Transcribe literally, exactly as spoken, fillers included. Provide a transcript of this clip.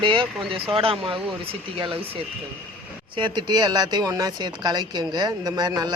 அப்படியே கொஞ்சம் சோடா மாவு ஒரு சிட்டிகை அளவு சேர்த்துக்கோங்க. சேர்த்துட்டு எல்லாத்தையும் ஒன்றா சேர்த்து கலக்கிக்கோங்க. இந்த மாதிரி நல்லா.